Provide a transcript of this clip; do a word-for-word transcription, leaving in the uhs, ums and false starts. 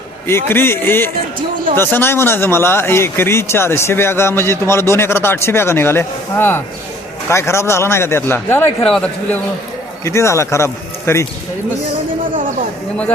एकरी ए तसं नाही म्हणायचं मला, एकरी चारशे बॅगा म्हणजे तुम्हाला दोन एकरात आठशे बॅगा निघाल्या. हा. काय खराब झाला नाही का त्यातला? झालाय खराब आता ठेवल्यामुळं. किती झाला खराब तरी? तरी मग निम्मा.